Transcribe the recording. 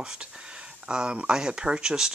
I had purchased